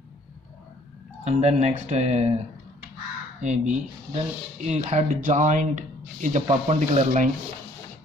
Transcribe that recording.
And then next AB. Then you have to join is a perpendicular line.